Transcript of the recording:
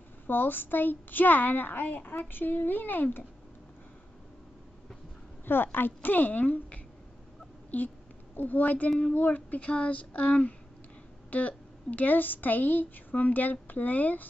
Full stage, and I actually renamed it. So I think why didn't work because the other stage from the other place.